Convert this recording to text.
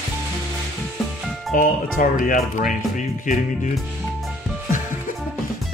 Oh, it's already out of range. Are you kidding me, dude?